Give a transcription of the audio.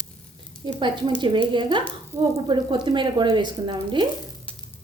ఈ పచ్చిమిర్చి వేగాక ఒక గుప్పెడు కొత్తిమీర కూడా వేసుకుందామండి.